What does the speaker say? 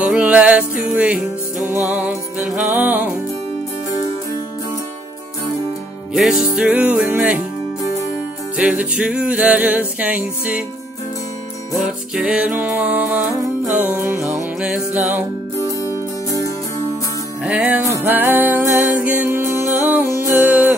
For the last 2 weeks, no one's been home. Guess she's through with me. Tell the truth, I just can't see what's kept a woman holding on this long. And the while is getting longer.